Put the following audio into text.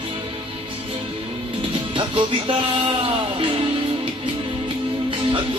না কবিতা।